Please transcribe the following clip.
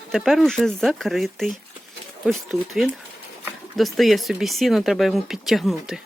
Тепер уже закритий. Ось тут він. Достає собі сіно, треба йому підтягнути.